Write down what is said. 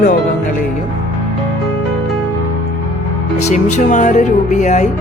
ലോകങ്ങളെയും ശിംശുമാരൂപിയായി.